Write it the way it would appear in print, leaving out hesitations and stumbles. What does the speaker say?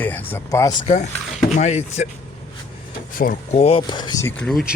Запаска мається, форкоп, всі ключі.